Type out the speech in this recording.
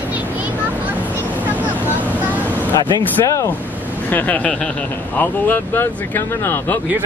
I think so. All the love bugs are coming off. Oh, here's